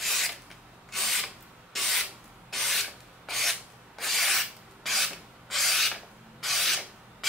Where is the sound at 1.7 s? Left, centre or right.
Centre.